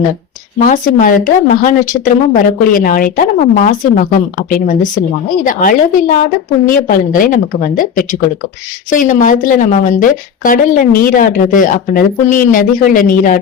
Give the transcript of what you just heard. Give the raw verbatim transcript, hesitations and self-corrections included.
மாசி மாதத்துல மகா நட்சத்திரமும் வரக்கூடிய நாளை தான் நம்ம மாசி மகம் அப்படின்னு வந்து சொல்லுவாங்க. இது அளவில்லாத புண்ணிய பலன்களை நமக்கு வந்து பெற்றுக் கொடுக்கும். சோ இந்த மாதத்துல நம்ம வந்து கடல்ல நீராடுறது அப்படின்றது, புண்ணிய நதிகள்ல நீராடுறது.